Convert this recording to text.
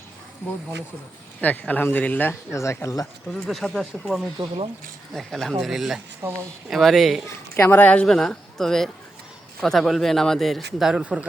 বহুত ভালো ছিল। দেখ আলহামদুলিল্লাহ, জাজাকাল্লাহ। হুজুরদের সাথে আসতে খুব আনন্দিত হলাম। দেখ আলহামদুলিল্লাহ। সবাই এবারে ক্যামেরায় আসবে না, তবে কথা বলবেন আমাদের দারুল ফুরকান।